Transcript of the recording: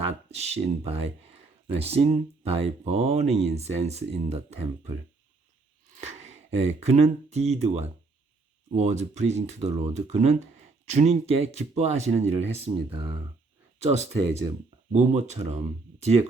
Not sin by burning incense in the temple. 예, 그는 did what was pleasing to the Lord. 그는 주님께 기뻐하시는 일을 했습니다. Just as 뭐뭐처럼 뒤에.